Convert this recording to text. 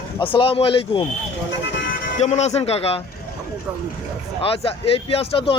আসসালামু আলাইকুম, কেমন আছেন কাকা? আচ্ছা, এই পেঁয়াজটা তো